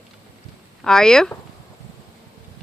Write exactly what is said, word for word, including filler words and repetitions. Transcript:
Are you?